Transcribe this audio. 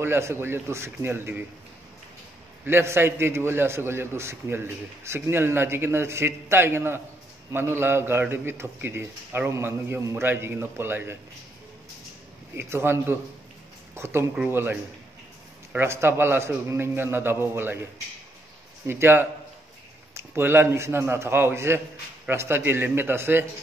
Ase koile tu signal dibi. Left side te dibole ase koile tu signal dibi. Signal nadi kena sida kena manu la gari te bi thopki diye. Aro manu ke murai di kena polai jai. Etu khan tu khotom kuribo lage. Rasta bhal ase koina enka nadababo lage. Etia poila nishina nathaka hoise, rasta te limit ase.